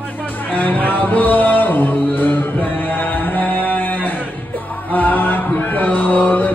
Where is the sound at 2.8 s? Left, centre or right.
Left.